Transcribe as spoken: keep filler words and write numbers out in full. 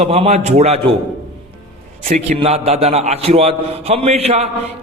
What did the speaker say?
સભામાં જોડાજો. શ્રી ખીમનાથ દાદાના આશીર્વાદ હંમેશા.